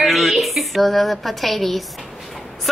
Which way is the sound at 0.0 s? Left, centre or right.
Centre.